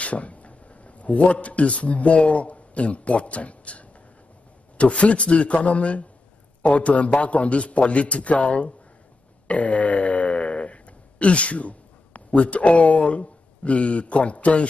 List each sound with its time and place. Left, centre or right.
0.0 s a man's voice: left